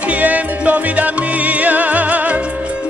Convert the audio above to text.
Siento, vida mía.